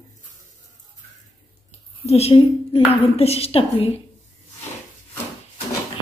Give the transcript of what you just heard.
जशी लागेल तशीच टाकूया.